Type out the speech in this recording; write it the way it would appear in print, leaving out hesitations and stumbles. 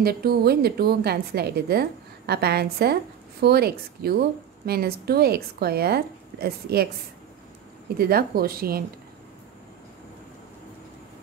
இந்த டூவும் இந்த டூவும் கேன்சல் ஆகிடுது. அப்போ answer 4x cube minus 2x square plus x. இதுதான் கோஷியன்ட்.